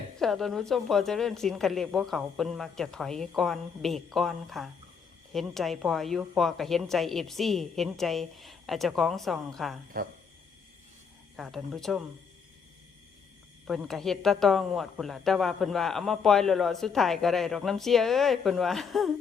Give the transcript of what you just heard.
ค่ะท่านผู้ชมพอเจริญศิลป์คันเลขบ่เขาเพิ่นมักจะถอยก่อนเบรกก่อนค่ะ เห็นใจพออยู่พอก็เห็นใจ FC เห็นใจเจ้าของช่องค่ะ ครับ ค่ะท่านผู้ชมเพิ่นก็เฮ็ดแตะตองวดพุ่นล่ะแต่ว่าเพิ่นว่าเอามาปล่อยหลอดๆสุดท้ายก็ได้ดอกน้ำเสียเอ้ยเพิ่นว่า